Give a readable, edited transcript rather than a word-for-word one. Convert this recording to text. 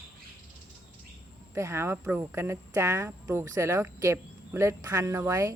ไปหามาปลูกกันนะจ๊ะ ปลูกเสร็จแล้วเก็บเมล็ดพันธุ์เอาไว้